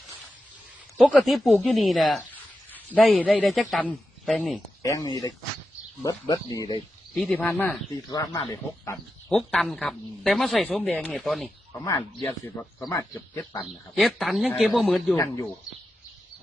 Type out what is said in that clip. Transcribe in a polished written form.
ปกติปลูกอยู่นี่เนี่ยได้จักตันแปลงนี่ แปลงนี้ได้เบิดนี่ได้ ปีที่ผ่านมา ที่ว่ามาได้6 ตัน 6 ตันครับ แต่มาใส่โสมแดงเนี่ยตอนนี้ ประมาณเดือนสิประมาณเกือบ7 ตันนะครับ 7 ตันยังเก็บบ่หมดอยู่ ยังอยู่